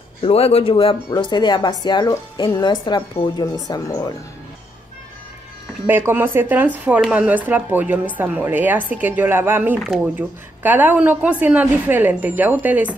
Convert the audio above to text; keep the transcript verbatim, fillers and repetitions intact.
Luego yo voy a proceder a vaciarlo en nuestro pollo, mis amores. Ve cómo se transforma nuestro pollo, mis amores. Así que yo lavo mi pollo. Cada uno cocina diferente, ya ustedes.